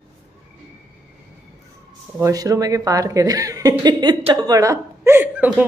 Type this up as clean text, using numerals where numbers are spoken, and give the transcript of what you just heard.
Washroom है कि park है रे? इतना बड़ा।